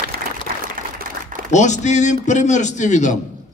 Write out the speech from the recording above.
Още един пример ще ви дам.